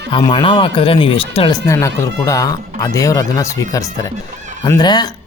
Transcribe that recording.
ಆ ಮಣವ ಹಾಕಿದ್ರೆ ನೀವು ಎಷ್ಟು ಹಲಸಿನ ಹಣ್ಣು ಹಾಕಿದ್ರು ಕೂಡ ಆ ದೇವರು ಅದನ್ನು ಸ್ವೀಕರಿಸ್ತಾರೆ. ಅಂದರೆ.